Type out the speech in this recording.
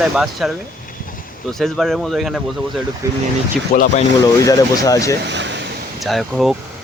বাস ছাড়বে। তো শেষবারের মতো এখানে বসে বসে একটু ফিল নিয়ে নিচ্ছি। পোলা পাইনগুলো ওই ধারে বসে আছে। যাই হোক।